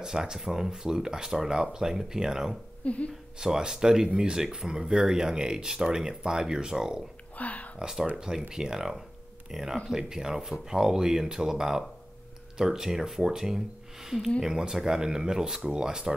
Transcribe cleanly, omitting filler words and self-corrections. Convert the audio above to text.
Saxophone, flute. I started out playing the piano. So I studied music from a very young age, starting at 5 years old. Wow. I started playing piano, and I played piano for probably until about 13 or 14. And once I got into middle school, I started